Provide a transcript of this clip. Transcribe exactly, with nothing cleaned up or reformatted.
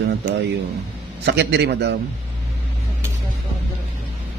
Na tayo. Sakit diri, madam.